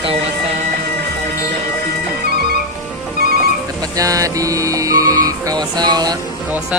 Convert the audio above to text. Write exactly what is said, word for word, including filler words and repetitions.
Kawasan Tanjai Tinggi, tepatnya di kawasan kawasan.